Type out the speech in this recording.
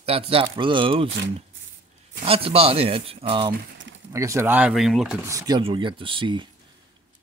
That's that for those, and that's about it. Like I said, I haven't even looked at the schedule yet to see.